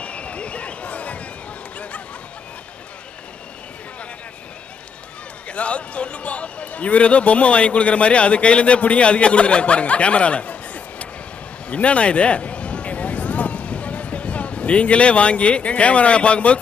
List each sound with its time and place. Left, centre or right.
0.0 s horse: left
5.5 s speech: left
11.7 s a sound: left